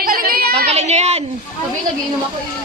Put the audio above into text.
Tanggalin nyo yan. Sabi, nagiinom ako eh.